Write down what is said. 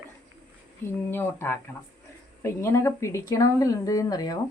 ഇങ്ങോട്ടാക്കണം. അപ്പം ഇങ്ങനെയൊക്കെ പിടിക്കണമെങ്കിൽ എന്ത് ചെയ്യുന്നറിയാമോ?